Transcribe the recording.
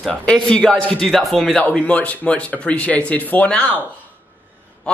If you guys could do that for me, that would be much, much appreciated. For now,